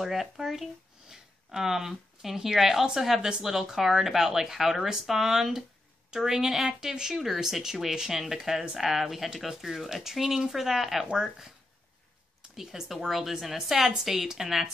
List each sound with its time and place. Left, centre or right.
0.0 s speech: centre
3.2 s speech: centre
3.4 s speech: centre
12.5 s speech: centre